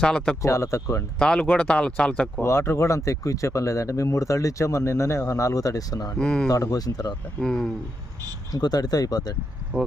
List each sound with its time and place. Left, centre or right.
0.0 s speech: centre
0.4 s speech: left
1.2 s speech: centre
2.4 s speech: left
6.1 s speech: centre
6.5 s speech: left
7.4 s speech: centre
8.5 s speech: left